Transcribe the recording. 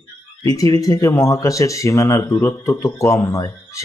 পৃথিবী থেকে মহাকাশের সীমানার দূরত্ব তো কম নয়।